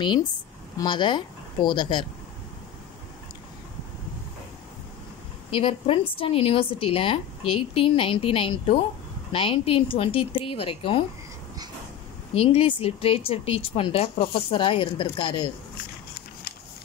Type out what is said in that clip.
Means மத போதகர். இவர் பிரின்ஸ்டன் யூனிவர்சிட்டியில் 1899 to 1923 வரைக்கும் English literature teach பண்ணுற ப்ரொஃபஸராக இருந்திருக்காரு.